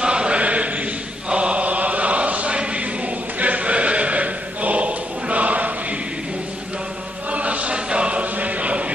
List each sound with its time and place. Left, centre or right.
0.0 s chant: right
3.3 s horse: right
7.2 s chant: right